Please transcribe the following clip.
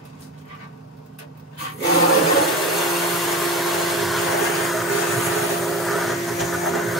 (no speech)